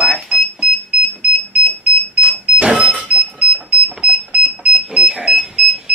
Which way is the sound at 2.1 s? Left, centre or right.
Right.